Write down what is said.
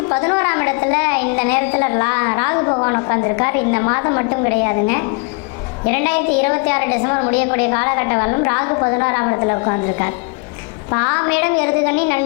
11ஆம் இடத்துல இந்த நேரத்தில் ராகு பகவான் உட்காந்துருக்கார். இந்த மாதம் மட்டும் கிடையாதுங்க, 2026 டிசம்பர் முடியக்கூடிய காலகட்டம் வரலும் ராகு 11ஆம் இடத்துல உட்காந்துருக்கார். பாமேடம் எருதுகண்ணி.